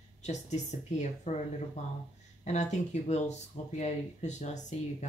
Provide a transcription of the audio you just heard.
Just disappear for a little while. And I think you will, Scorpio, because I see you